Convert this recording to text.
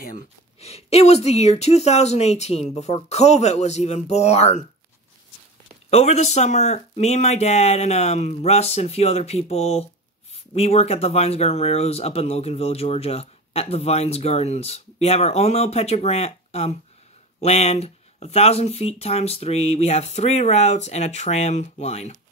Him. It was the year 2018, before COVID was even born. Over the summer, me and my dad and Russ and a few other people, we work at the Vines Garden Railroads up in Loganville, Georgia, at the Vines Gardens. We have our own little patch of land, 1,000 feet times 3. We have 3 routes and a tram line.